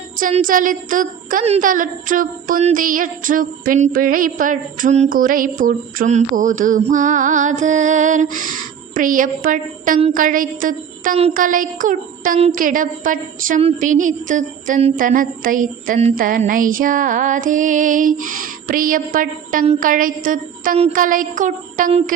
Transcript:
சஞ்சலித்து கந்தலுற்று புந்தியற்று பின் பிழை பற்றும் குறை புற்றும் போது மாதர் பிரியப்பட்டங்கழைத்து தங்களை குட்டங்கிடப்பச்சம் பிணித்து தன் தனத்தை தன் தனையாதே. பிரியப்பட்டங்கழைத்து தங்களை குட்டங்.